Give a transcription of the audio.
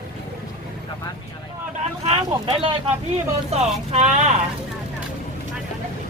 ด้านข้างผมได้เลยค่ะพี่เบอร์2ค่ะ